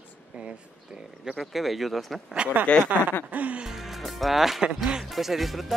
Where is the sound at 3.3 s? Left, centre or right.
Right.